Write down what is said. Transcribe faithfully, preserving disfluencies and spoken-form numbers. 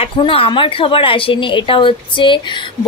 এখনও আমার খাবার আসেনি। এটা হচ্ছে।